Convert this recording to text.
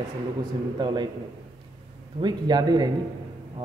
ऐसे लोगों से मिलता हूँ लाइफ में, तो वो एक यादें रहेंगी।